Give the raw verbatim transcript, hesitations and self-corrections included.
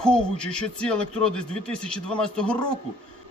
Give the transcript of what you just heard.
Враховуючи, що ці електроди з дві тисячі дванадцятого року.